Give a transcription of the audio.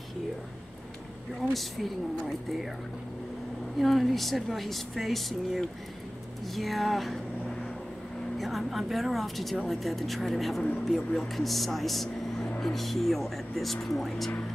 Here. You're always feeding him right there. You know, and he said, well, he's facing you. Yeah, I'm better off to do it like that than try to have him be a real concise and heel at this point.